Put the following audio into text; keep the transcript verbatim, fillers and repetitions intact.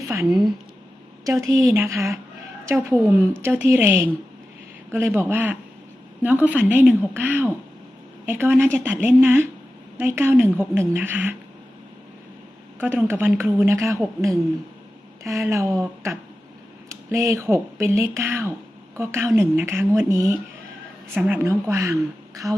ฝัน เจ้าที่นะคะ เจ้าภูมิเจ้าที่แรง ก็เลยบอกว่า น้องก็ฝันได้หนึ่งหกเก้า แอดก็ว่าน่าจะตัดเล่นนะ ได้เก้าหนึ่งหกหนึ่งนะคะ ก็ตรงกับวันครูนะคะหกหนึ่ง ถ้าเรากลับ เลขหกเป็นเลขเก้าก็เก้าหนึ่งนะคะ งวดนี้ สำหรับน้องกวางเข้า